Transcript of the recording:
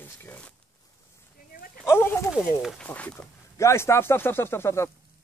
Skin. Oh, whoa, whoa, whoa, whoa, whoa. Fuck you. Guys, stop, stop, stop, stop, stop, stop, stop.